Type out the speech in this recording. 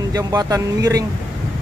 Jembatan miring.